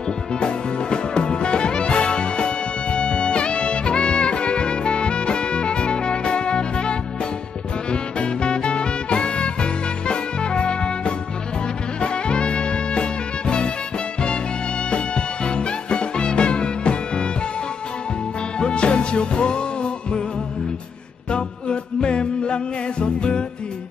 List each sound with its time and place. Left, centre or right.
0.3 s music: left
14.9 s music: left
18.6 s music: left
21.3 s music: left